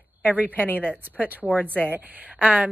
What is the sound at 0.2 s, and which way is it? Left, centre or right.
Speech, left.